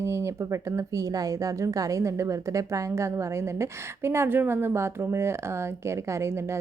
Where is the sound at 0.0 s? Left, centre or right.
Right.